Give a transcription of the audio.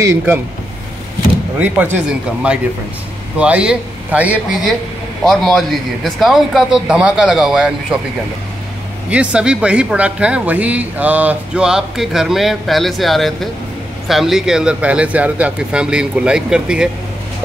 Income, repurchase income my dear friends. तो आइए, खाइए, पीजिए और मौज लीजिए। डिस्काउंट का तो धमाका लगा हुआ है एनबी शॉपिंग के अंदर। ये सभी वही प्रोडक्ट हैं, वही जो आपके घर में पहले से आ रहे थे, फैमिली के अंदर पहले से आ रहे थे, आपकी फैमिली इनको लाइक करती है।